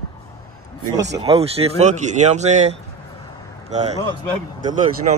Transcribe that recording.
Nigga, some more shit. Fuck it. You know what I'm saying? Like, deluxe, baby. Deluxe, you know what I'm